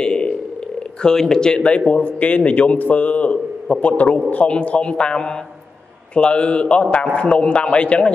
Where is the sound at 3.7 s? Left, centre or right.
Centre.